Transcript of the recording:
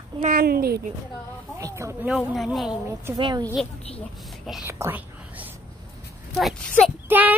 I don't know the name. It's very itchy. It's gross. Let's sit down.